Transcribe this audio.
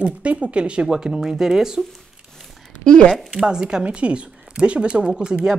O tempo que ele chegou aqui no meu endereço. E é basicamente isso. Deixa eu ver se eu vou conseguir